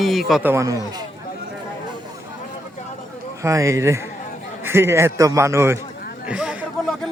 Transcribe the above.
কত মানুষ, হায় রে, এত মানুষ।